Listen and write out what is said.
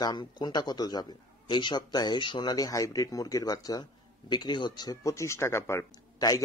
দাম কোনটা কত যাবে। এই সপ্তাহে সোনালী হাইব্রিড মুরগির বাচ্চা বিক্রি হচ্ছে 25 টাকা পার। টাইগার।